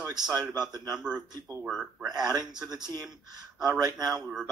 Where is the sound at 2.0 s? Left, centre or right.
Right.